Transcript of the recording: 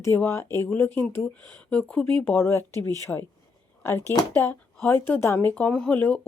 দেওয়া এগুলো কিন্তু খুবই বড় একটি বিষয়। আর কেকটা হয়তো দামে কম হলেও।